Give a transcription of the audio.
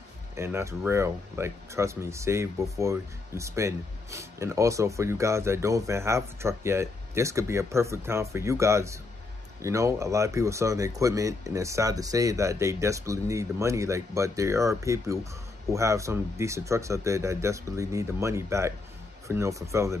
And that's real. Like, trust me, save before you spend. And also for you guys that don't even have a truck yet, this could be a perfect time for you guys. You know, a lot of people selling their equipment, and it's sad to say that they desperately need the money. Like, but there are people who have some decent trucks out there that desperately need the money back for, you know, fulfilling their